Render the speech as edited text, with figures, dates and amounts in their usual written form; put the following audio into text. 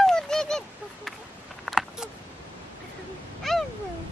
Dig it.